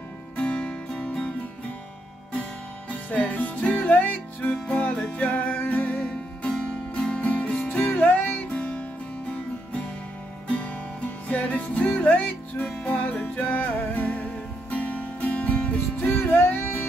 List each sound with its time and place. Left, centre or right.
0.4 s music: centre
2.9 s music: left
8.4 s music: centre
10.5 s music: left
16.2 s music: left